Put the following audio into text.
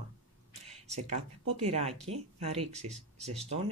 Σε κάθε ποτηράκι θα ρίξεις ζεστό